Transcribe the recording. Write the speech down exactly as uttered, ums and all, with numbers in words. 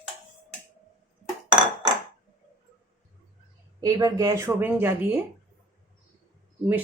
এইবার gas oven জ্বালিয়ে।